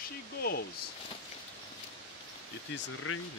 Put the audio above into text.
She goes. It is raining.